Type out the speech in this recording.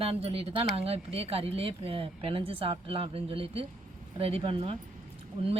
சொல்லிட்டு தான் நாங்கள் இப்படியே கறியிலே பிணைஞ்சு சாப்பிடலாம் அப்படின்னு சொல்லிட்டு ரெடி பண்ணோம். உண்மை.